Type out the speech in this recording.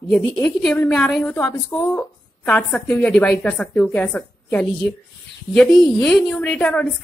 यदि एक ही टेबल में आ रहे हो तो आप इसको काट सकते हो या डिवाइड कर सकते हो, कह लीजिए। यदि ये न्यूमरेटर और इसका